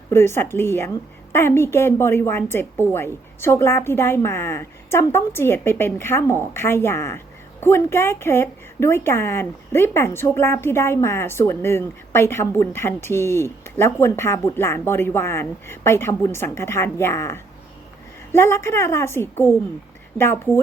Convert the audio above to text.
หรือสัตว์เลี้ยง แต่มีเกณฑ์บริวารเจ็บป่วย โชคลาภที่ได้มาจำต้องเจียดไปเป็นค่าหมอค่ายา ควรแก้เคล็ดด้วยการรีบแบ่งโชคลาภที่ได้มาส่วนหนึ่งไปทำบุญทันที แล้วควรพาบุตรหลานบริวารไปทำบุญสังฆทานยา และลัคนาราศีกุม ดาวพุธ